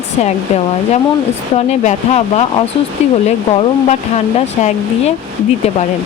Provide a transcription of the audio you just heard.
সেঁক দেওয়া, যেমন স্তনে ব্যথা বা অস্বস্তি হলে গরম বা ঠান্ডা সেঁক দিয়ে দিতে পারেন।